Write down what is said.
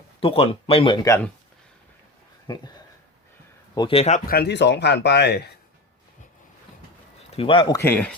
ทุกคนไม่เหมือนกัน โอเคครับ คันที่สองผ่านไป ถือว่าโอเค